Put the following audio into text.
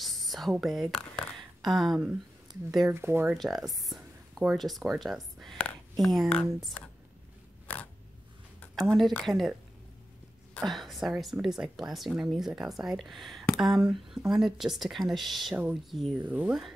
So big. They're gorgeous, gorgeous, gorgeous. And I wanted to kind of, sorry, somebody's like blasting their music outside. I wanted just to kind of show you.